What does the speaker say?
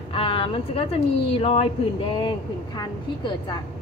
มันก็จะมีรอยผื่นแดงผื่นคันที่เกิดจาก